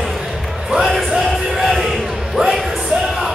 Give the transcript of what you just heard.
Fighters have to be ready. Breakers set up.